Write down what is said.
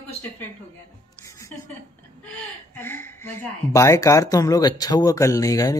कुछ डिफरेंट हो गया ना। है ना, मजा आया। बाय कार तो हम लोग अच्छा हुआ कल नहीं गए, नहीं।